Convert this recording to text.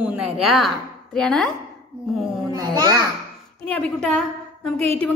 3.5. എത്രയാണ്? 3.5. ഇനി അബിക്കുട്ട, നമുക്ക് 8.